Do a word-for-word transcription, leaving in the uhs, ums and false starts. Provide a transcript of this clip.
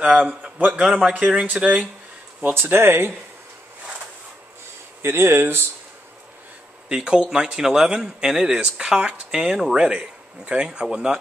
Um, what gun am I carrying today? Well, today it is the Colt nineteen eleven, and it is cocked and ready. Okay, I will not